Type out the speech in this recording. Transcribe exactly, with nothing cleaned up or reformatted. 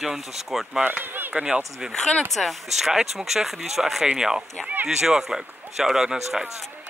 Jonathan scoort, maar kan niet altijd winnen. Gun het. De scheids, moet ik zeggen, die is wel echt geniaal. Ja. Die is heel erg leuk. Shout-out naar de scheids.